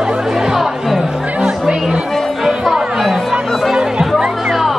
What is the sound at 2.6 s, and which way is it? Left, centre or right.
Chatter, centre.